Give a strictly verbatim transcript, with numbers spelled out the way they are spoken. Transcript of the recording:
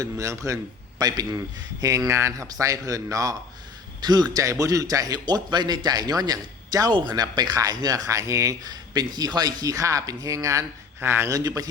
เมืองเพิ่นไปเป็นแรงงานรับใช้เพิ่นเนาะ ถูกใจบ่ถูกใจให้อดไว้ในใจ ຍ້ອນຫຍັງเจ้าหั่นน่ะไปขายเหื่อขายแฮง เป็นขี้ข้อยขี้ข้าเป็นแรงงานหาเงินอยู่ประเทศ。